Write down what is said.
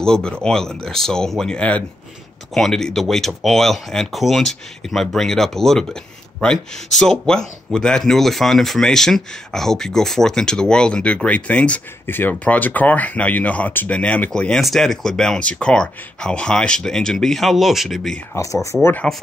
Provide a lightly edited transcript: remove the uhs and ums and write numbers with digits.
A little bit of oil in there. So when you add the quantity, the weight of oil and coolant, it might bring it up a little bit, right? So, well, with that newly found information, I hope you go forth into the world and do great things. If you have a project car, now you know how to dynamically and statically balance your car. How high should the engine be? How low should it be? How far forward? How far